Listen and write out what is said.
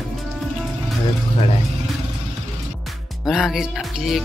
खड़ा है। और हाँ गाइस, आपके लिए।